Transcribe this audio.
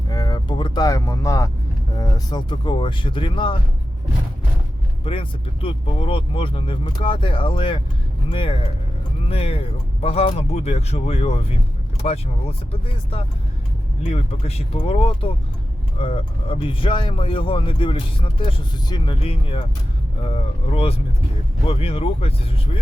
Повертаємо на Салтикова-Щедріна. В принципі, тут поворот можна не вмикати, але не погано буде, якщо ви його вімкнете. Бачимо велосипедиста, лівий показчик повороту, об'їжджаємо його, не дивлячись на те, що суцільна лінія розмітки, бо він рухається зі швидкістю.